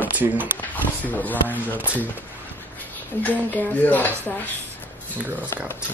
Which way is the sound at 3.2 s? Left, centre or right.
Left.